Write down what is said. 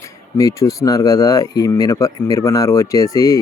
మీరు చూస్తున్నారు కదా, ఈ మిరపనారు వచ్చేసి.